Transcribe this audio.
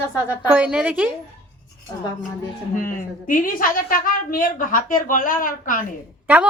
কই নে দেখি। 30,000 টাকার মেয়ের হাতের গলার আর কানের। কেমন?